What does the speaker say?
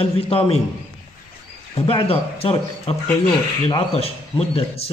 الفيتامين. فبعد ترك الطيور للعطش مدة.